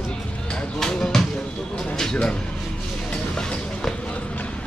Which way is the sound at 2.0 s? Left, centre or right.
Centre.